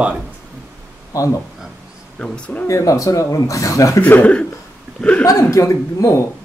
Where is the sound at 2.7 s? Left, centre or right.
Left.